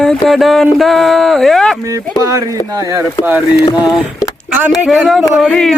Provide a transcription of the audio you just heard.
আমি পারি না আর পারি না। আমি কেন পড়ি।